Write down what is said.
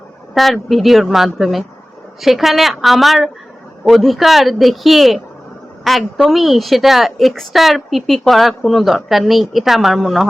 তার ভিডিওর মাধ্যমে। সেখানে আমার অধিকার দেখিয়ে একদমই সেটা এক্সট্রা পিপি করার কোনো দরকার নেই, এটা আমার মনে হয়।